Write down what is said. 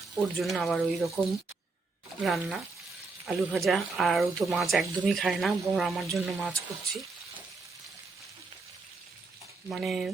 ওর জন্য আবার ওই রকম রান্না, আলু ভাজা। আর ও তো মাছ একদমই খায় না, বর আমার জন্য মাছ করছি। মানে।